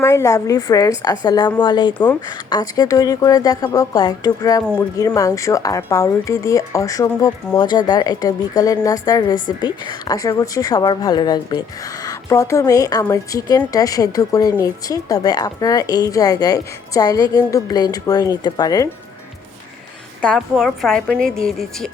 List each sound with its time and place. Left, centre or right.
0.0 s a woman's voice: centre
20.2 s a woman's voice: centre